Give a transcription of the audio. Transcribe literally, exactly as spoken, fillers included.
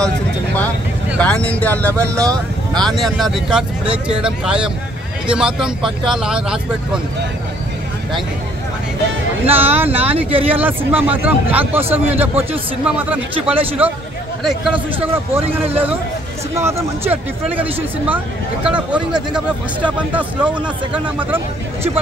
Cinema pan India లెవెల్లో నాని అన్న records break చేయడం ఖాయం. ఇది మాత్రం పక్కా రాసి పెట్టుకోండి. Thank you. అన్న నాని కెరియర్లో సినిమా మాత్రం బ్లాక్ బస్టర్ అని చెప్పొచ్చు. సినిమా మాత్రం ఇచ్చి పడేసిండు. అంటే ఎక్కడ చూసినా కూడా బోరింగ్ అనేది లేదు. సినిమా మాత్రం మంచిగా డిఫరెంట్గా తీసిన సినిమా. ఎక్కడ బోరింగ్ లేదు. ఇంకా ఫస్ట్ హాఫ్ అంతా స్లో ఉన్న సెకండ్ హాఫ్ మాత్రం ఇచ్చి.